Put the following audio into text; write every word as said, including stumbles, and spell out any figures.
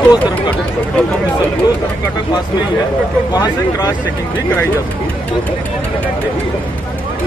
संतोष धर्मकांटा, संतोष धर्मकांटा पास में ही है, वहाँ से क्रॉस चेकिंग भी कराई जा सकती है।